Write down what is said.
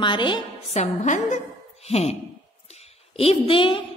हमारे संबंध हैं। If they